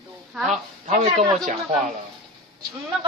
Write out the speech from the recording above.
他会跟我讲话了。那个。